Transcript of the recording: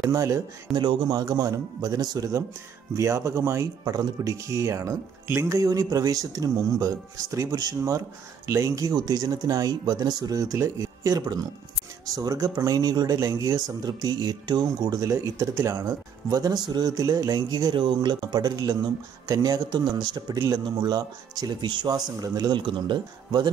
എന്നാൽ ഇന്ന് ലോകമാകമാനം വദനസുരതം വ്യാപകമായി പടർന്നു പിടിക്കുകയാണ്. ലിംഗയോനി പ്രവേശത്തിന് മുമ്പ് സ്ത്രീ പുരുഷന്മാർ ലൈംഗിക ഉത്തേജനത്തിനായി വദനസുരതത്തിൽ ഏർപ്പെടുന്നു. സ്വർഗ പ്രണയിനികളുടെ ലൈംഗിക സംതൃപ്തി ഏറ്റവും കൂടുതൽ ഇത്തരത്തിലാണ്. വദനസുരതത്തിൽ ലൈംഗിക രോഗങ്ങൾ പടരില്ലെന്നും കന്യാകത്വം നഷ്ടപ്പെടില്ലെന്നുമുള്ള ചില വിശ്വാസങ്ങൾ നിലനിൽക്കുന്നുണ്ട്. വദന